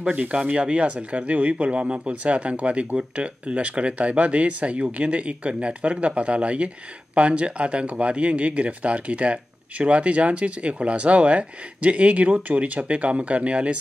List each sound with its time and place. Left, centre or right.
0.0 s speech: right